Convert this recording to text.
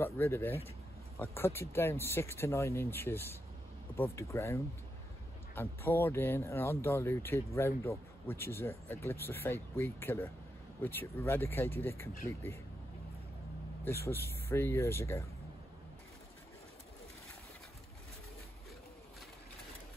Got rid of it, I cut it down 6 to 9 inches above the ground and poured in an undiluted Roundup, which is a glyphosate weed killer, which eradicated it completely. This was 3 years ago.